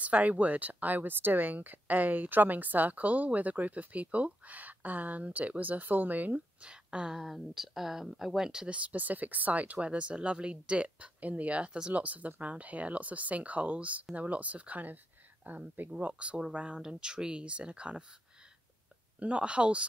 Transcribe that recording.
This very wood, I was doing a drumming circle with a group of people, and it was a full moon, and I went to this specific site where there's a lovely dip in the earth. There's lots of them around here, lots of sinkholes, and there were lots of kind of big rocks all around and trees in a kind of not a whole.